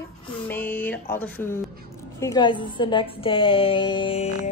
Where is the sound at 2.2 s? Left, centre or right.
Centre.